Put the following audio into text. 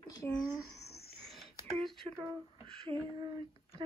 Yeah. Here's little.